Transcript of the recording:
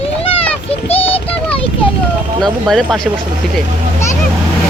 না, সিটি তো হয়েছিল। না আব্বু, বাইরে পাশে বসতো সিটে।